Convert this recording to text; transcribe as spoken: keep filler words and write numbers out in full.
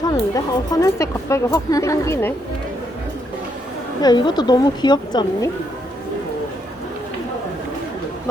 괜찮은데? 어, 하늘색 갑자기 확 땡기네. 야, 이것도 너무 귀엽지 않니?